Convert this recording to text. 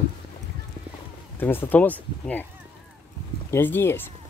Ты вместо Томаса? Не. Я здесь.